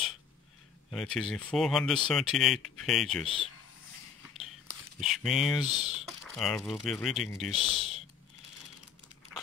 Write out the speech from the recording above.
And it is in 478 pages, which means I will be reading this.